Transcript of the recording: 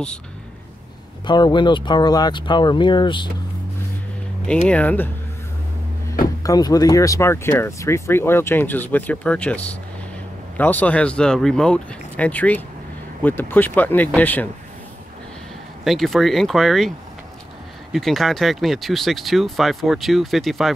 Power windows, power locks, power mirrors, and comes with a year SmartCare, 3 free oil changes with your purchase. It also has the remote entry with the push button ignition. Thank you for your inquiry. You can contact me at 262-542-55.